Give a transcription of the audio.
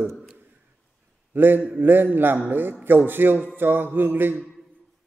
Lên làm lễ cầu siêu cho hương linh.